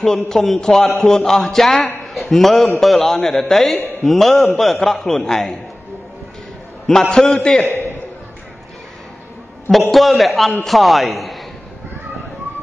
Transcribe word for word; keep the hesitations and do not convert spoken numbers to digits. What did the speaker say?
ខ្លួនធំធាត់ ខ្លួនអស្ចារ្យ មើលអំពើល្អអ្នកដទៃ មើលអំពើអាក្រក់ខ្លួនឯង។ មកធឺទៀត បុគ្គលដែលអន់ថយ។